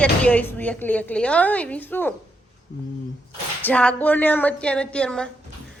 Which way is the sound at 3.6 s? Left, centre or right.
Centre.